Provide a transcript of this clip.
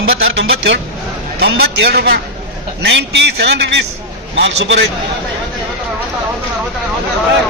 96, 97, 97 ರೂಪಾಯಿ, 97 rupees. Mall super ಐತಿ.